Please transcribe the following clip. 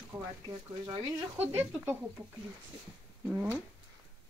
Шоколадки як лежав. Він же ходив до того по клітці. Ну.